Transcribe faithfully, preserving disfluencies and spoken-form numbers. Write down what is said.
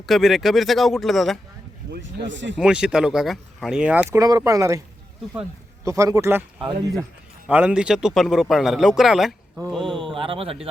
कबीर आहे. कबीरचं गाव कुठलं दादा? मुळशी तालुका का? आणि आज कोणाबरोबर पाळणार आहे? तुफान. तुफान कुठला? आळंदीच्या तुफान बरोबर पाळणार आहे. लवकर आलाय? हो, आरामासाठी.